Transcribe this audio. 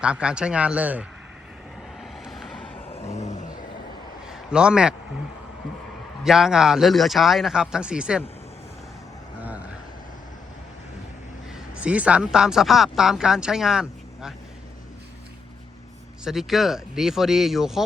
ตามการใช้งานเลย นี่ ล้อแม็ก ยางเหลือๆใช้นะครับ ทั้ง 4 เส้น สีสันตามสภาพตามการใช้งานนะสติกเกอร์ D4D อยู่ครบ